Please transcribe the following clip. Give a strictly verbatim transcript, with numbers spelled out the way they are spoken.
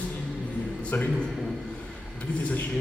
І загинув у дві тисячі.